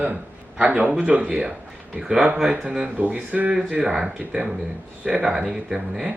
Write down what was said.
반영구적이에요. 이 그라파이트는 녹이 슬질 않기 때문에, 쇠가 아니기 때문에.